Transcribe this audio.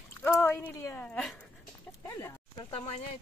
Oh, ini dia. Pertamanya.